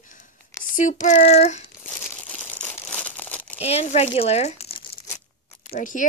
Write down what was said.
Super and regular right here.